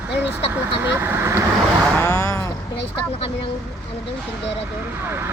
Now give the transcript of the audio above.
Meron stock na kami. Ah. Pina-stock na kami ng ano doon, tindera doon.